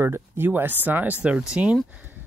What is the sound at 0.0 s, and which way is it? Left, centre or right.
Speech, right.